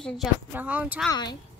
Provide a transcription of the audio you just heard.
A joke the whole time.